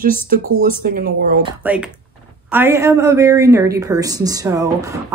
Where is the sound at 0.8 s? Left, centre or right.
Right.